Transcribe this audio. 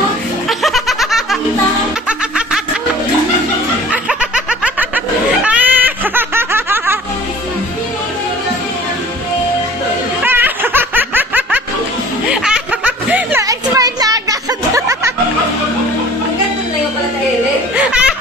Na-expert na agad. Ang ganda na yung pala na Eric.